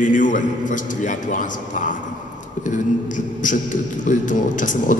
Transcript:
Renewal, first we have to ask pardon. Przed tą czasem.